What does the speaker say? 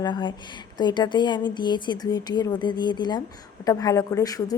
হয়। তো এটাতেই আমি দিয়েছি, ধুয়ে টুয়ে রোদে দিয়ে দিলাম। ওটা ভালো করে শুধু।